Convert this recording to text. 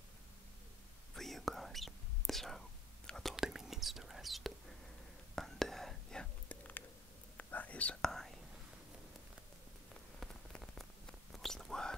For you guys. So I told him he needs to rest. And yeah, that is I. What's the word?